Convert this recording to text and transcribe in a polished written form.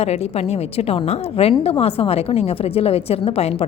Ready பண்ணி வச்சுட்டோன்னா 2 மாதம் வரைக்கும் நீங்கள் ஃப்ரிட்ஜில் வச்சுருந்து பயன்படுத்த.